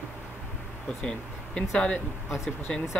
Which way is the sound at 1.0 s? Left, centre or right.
Centre.